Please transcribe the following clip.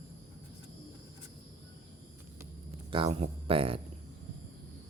968